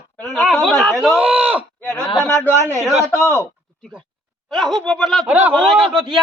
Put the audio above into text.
પેલો નતો બંધેલો? એનો તમારો ડોન હેરો હતો. અરે હું પોપટલાલ, તું તો અરે હું. ભલાઈ કાઢો.